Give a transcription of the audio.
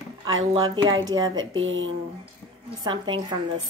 I love the idea of it being something from the